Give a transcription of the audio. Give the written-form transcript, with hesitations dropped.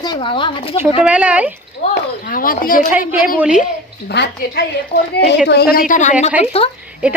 ছোটবেলায় জেঠাইকে বলি, ভাত এই ভেতরটা দিয়ে একটু দেখাই। এটা।